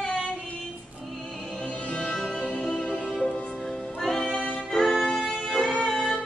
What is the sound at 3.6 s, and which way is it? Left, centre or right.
Music, centre.